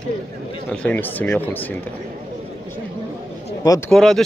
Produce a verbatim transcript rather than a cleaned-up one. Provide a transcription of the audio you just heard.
ألفين وستمية وخمسين درهم. وهاد الذكور هادو.